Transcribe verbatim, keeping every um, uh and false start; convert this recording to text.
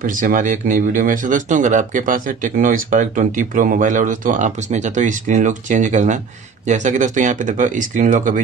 फिर से हमारी एक नई वीडियो में। से दोस्तों अगर आपके पास है Tecno Spark twenty Pro mobile और दोस्तों आप उसमें चाहते हो screen lock change करना, जैसा कि दोस्तों यहाँ पे देखो स्क्रीन लॉक अभी।